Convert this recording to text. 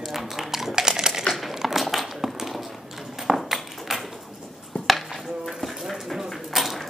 So, you know.